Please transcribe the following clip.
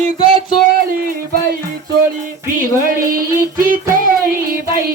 ग चोळी बाई चोळी. पिवळीची चोळी बाई.